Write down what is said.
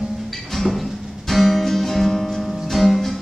(no speech)